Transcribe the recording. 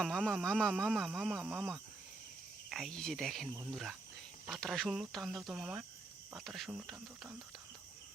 মামা মামা মামা মামা মামা, এই যে দেখেন বন্ধুরা, পাতরা শূন্য টান দাও তো মামা, পাতরা শূন্য টান দাও, টান দাও, টান দাও।